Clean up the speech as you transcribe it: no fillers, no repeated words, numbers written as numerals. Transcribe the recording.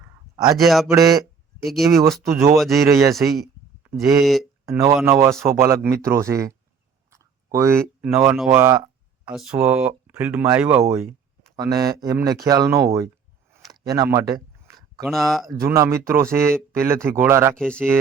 આજે આપણે એક એવી વસ્તુ જોવા જઈ રહ્યા છીએ જે નવા નવા અશ્વપાલક મિત્રો છે, કોઈ નવા નવા અશ્વ ફિલ્ડમાં આવ્યા હોય અને એમને ખ્યાલ ન હોય, એના માટે. ઘણા જૂના મિત્રો છે, પહેલેથી ઘોડા રાખે છે.